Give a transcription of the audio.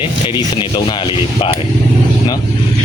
အဲ့ဒီစနစ်သုံးတာလေးတွေပါတယ်နော်။